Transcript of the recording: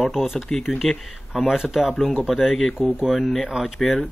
हो सकती है, क्योंकि हमारे साथ आप लोगों को पता है कि कुकॉइन ने आज फिर।